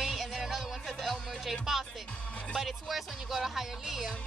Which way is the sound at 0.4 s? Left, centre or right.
Centre.